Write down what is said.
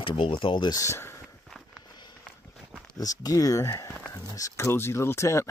Comfortable with all this gear and this cozy little tent.